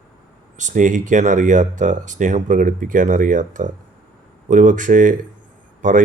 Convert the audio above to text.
സ്നേഹിക്കാനറിയാത്ത, സ്നേഹം പ്രകടിപ്പിക്കാനറിയാത്ത, ഒരുപക്ഷെ.